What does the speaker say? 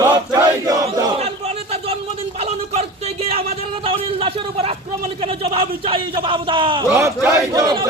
সংবিধান প্রণেতার জন্মদিন পালন করতে গিয়ে আমাদের নেতা অনিল দাসের উপর আক্রমণ কেন? জবাব চাই, জবাব দাও।